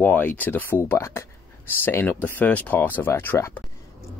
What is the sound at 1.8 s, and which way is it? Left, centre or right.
Speech, left.